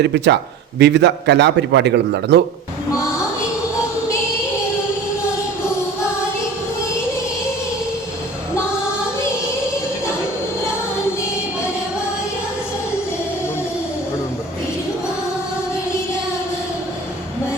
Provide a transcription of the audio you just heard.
അവതരിപ്പിച്ച വിവിധ കലാപരിപാടികളും നടന്നു. മാവിൻകൊമ്പേറുന്നൊരു പൂവാലിക്കുയിലേ, മാവേലി തമ്പ്രാന്റെ വരവായ ചൊല്ല്. തിരുവാവണിരാവ്.